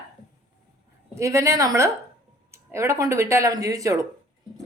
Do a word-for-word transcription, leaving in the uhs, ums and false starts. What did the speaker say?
ഇവനെ നമ്മൾ എവിടെ കൊണ്ട് വിട്ടാലും അവൻ ജീവിച്ചോളും.